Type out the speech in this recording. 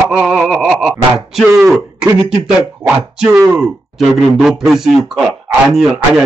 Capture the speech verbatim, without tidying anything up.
맞죠? 그 느낌 딱 왔죠? 자, 그럼 노페이스 유카 아니연 아니.